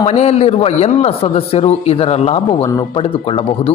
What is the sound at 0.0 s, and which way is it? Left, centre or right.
A man's voice, left.